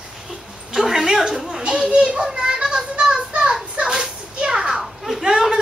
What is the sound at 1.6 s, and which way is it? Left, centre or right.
Speech, right.